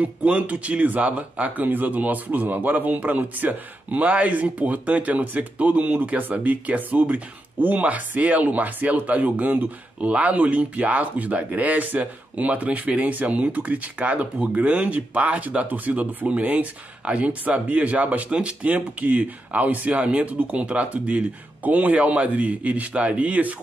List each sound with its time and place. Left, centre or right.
0.0 s speech: right